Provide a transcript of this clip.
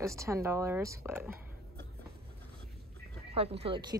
It's $10, but I can put like